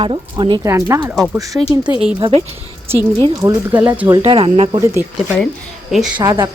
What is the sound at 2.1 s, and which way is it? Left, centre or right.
A woman's voice, right.